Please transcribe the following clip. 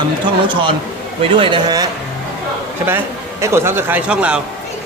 ช่องน้องชอนไว้ด้วยนะฮะ ใช่ไหมให้กด subscribe ช่องเรา